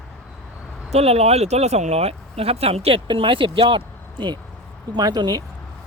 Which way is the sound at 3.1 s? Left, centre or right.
Right.